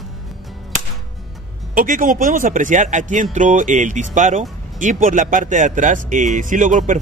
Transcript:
Ok, como podemos apreciar, aquí entró el disparo y por la parte de atrás sí logró